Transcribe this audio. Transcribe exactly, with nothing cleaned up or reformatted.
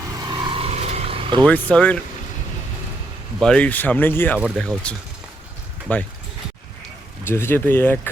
রোহিত সাহের বাড়ির সামনে গিয়ে আবার দেখা হচ্ছে। বাই। যেতে যেতে এক।